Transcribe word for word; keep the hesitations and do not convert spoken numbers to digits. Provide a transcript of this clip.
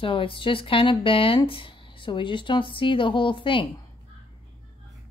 So it's just kind of bent, so we just don't see the whole thing.